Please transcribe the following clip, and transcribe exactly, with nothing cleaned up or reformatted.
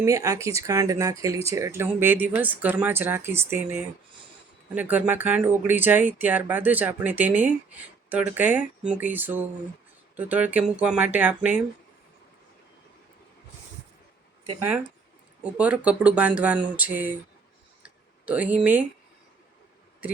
મેં આખી જ ખાંડ નાખેલી છે, એટલે હું બે દિવસ ઘરમાં જ રાખીશ તેને. અને ઘરમાં ખાંડ ઓગળી જાય ત્યારબાદ જ આપણે તેને તડકે મૂકીશું. તો તડકે મૂકવા માટે આપણે તેમાં ઉપર કપડું બાંધવાનું છે. તો અહીં મેં.